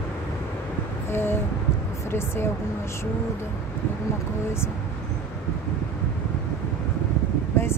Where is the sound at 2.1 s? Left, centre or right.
Left.